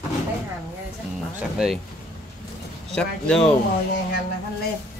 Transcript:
Lấy hành ngay. Ừ, sắc đi. Sắc vô. 10.000 hành là Thanh Liêm.